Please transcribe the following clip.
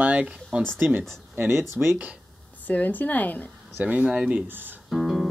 Mike on Steemit, and it's week 79. 79 it is.